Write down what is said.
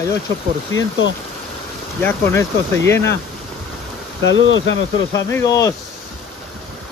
8%. Ya con esto se llena. Saludos a nuestros amigos.